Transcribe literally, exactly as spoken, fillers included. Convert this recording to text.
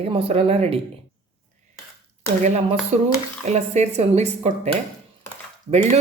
ಮೊಸರನ್ನ ರೆಡಿ. ಇವಾಗೆಲ್ಲ ಮೊಸರು ಎಲ್ಲ ಸೇರಿಸಿ ಒಂದು ಮಿಕ್ಸ್ ಕೊಟ್ಟೆ. ಬೆಳ್ಳುಳ್ಳಿ.